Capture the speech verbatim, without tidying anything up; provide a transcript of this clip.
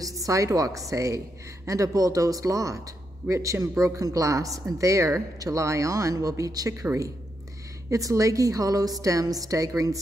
Sidewalk, say, and a bulldozed lot, rich in broken glass, and there, July on, will be chicory. Its leggy hollow stems staggering.